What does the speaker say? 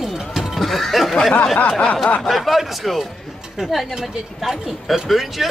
Geef mij de schuld. Ja, maar dit kan niet. Het puntje.